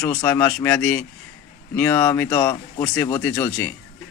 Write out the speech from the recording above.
ও 6 মাস মেয়াদি নিয়মিত কোর্সে ভর্তি চলছে।